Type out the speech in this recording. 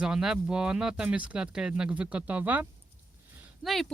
Bo no tam jest klatka jednak wykotowa. No i